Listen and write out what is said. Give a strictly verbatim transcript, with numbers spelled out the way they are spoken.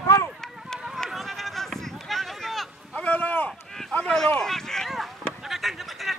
Avelo! Avelo!